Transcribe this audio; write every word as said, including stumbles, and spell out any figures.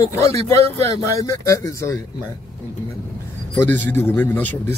Call the boyfriend my name. Eh, sorry, my for this video go make me not sure this.